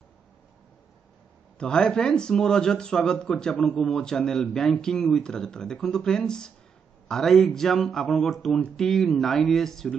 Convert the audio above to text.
ତ ହାଏ ଫ୍ରେଣ୍ଡସ୍, ମୁଁ ରଜତ ସ୍ୱାଗତ କରୁଛି ଆପଣଙ୍କୁ ମୋ channel banking with ରଜତରେ। ଦେଖନ୍ତୁ friends, RI exam ଆପଣଙ୍କ 29ରେ ସିଡ୍ୟୁଲ୍।